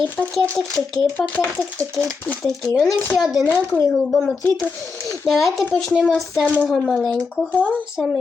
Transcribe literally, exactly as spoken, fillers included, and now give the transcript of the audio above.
Пакетик, такий пакетик, такий і такий. Вони всі одинакові, голубому цвіту. Давайте почнемо з самого маленького. Саме.